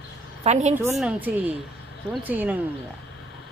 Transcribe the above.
ฝันเห็น 014 041เนี่ย